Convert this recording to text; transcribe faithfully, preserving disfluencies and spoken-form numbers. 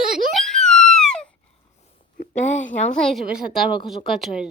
네, 영상이 재밌었다면 구독과 좋아요.